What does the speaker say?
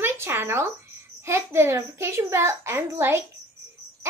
My channel, hit the notification bell and like.